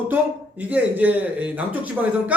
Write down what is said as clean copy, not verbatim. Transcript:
보통 이게 이제 남쪽 지방에서는.